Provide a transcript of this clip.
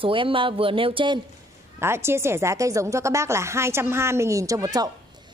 Số em vừa nêu trên. Đấy, chia sẻ giá cây giống cho các bác là 220.000 cho một chậu.